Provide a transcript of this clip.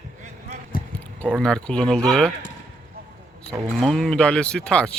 Korner kullanıldı. Savunmanın müdahalesi, taç.